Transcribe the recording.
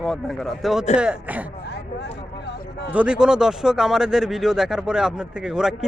তো হচ্ছে যদি কোনো দর্শক আমাদের ভিডিও দেখার পরে আপনার থেকে ঘোড়া।